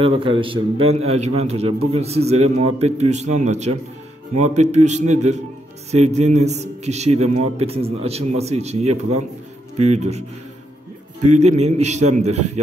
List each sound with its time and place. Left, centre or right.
0.0 s a man's voice: right
11.2 s a man's voice: right